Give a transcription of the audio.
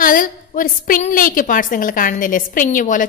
അതിൽ ഒരു spring like parts നിങ്ങൾ കാണുന്നില്ലേ? സ്പ്രിങ് പോലെ.